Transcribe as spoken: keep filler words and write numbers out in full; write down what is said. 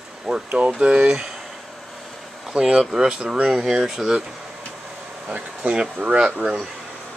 Worked all day cleaning up the rest of the room here so that I could clean up the rat room.